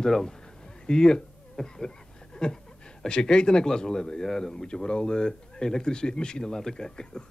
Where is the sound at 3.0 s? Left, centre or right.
Centre.